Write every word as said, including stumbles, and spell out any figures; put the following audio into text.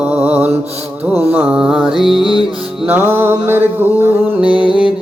তোমারি নামের গুণে।